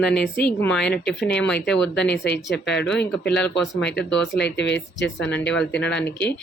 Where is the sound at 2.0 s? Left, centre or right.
Left.